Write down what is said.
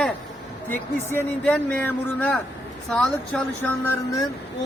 Teknisyeninden memuruna, sağlık çalışanlarının.